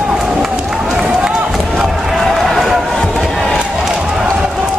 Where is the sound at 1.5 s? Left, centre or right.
Centre.